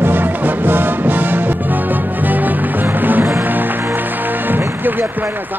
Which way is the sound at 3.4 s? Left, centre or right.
Right.